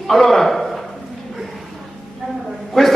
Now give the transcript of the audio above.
Allora, questa